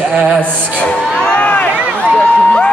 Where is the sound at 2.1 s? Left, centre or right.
Left.